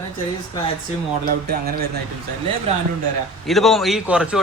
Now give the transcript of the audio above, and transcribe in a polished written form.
ചെറിയ scratch, model out അങ്ങനെ വരുന്ന ഐറ്റംസ് എല്ലാ ബ്രാൻഡും ഉണ്ട് തരാം. ഇതിപ്പോ ഈ കുറച്ച്.